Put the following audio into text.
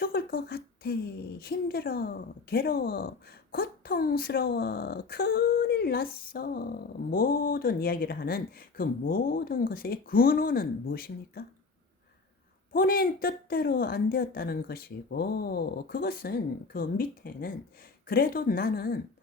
죽을 것 같아, 힘들어, 괴로워, 고통스러워, 큰일 났어. 모든 이야기를 하는 그 모든 것의 근원은 무엇입니까? 본인 뜻대로 안 되었다는 것이고, 그것은 그 밑에는 그래도 나는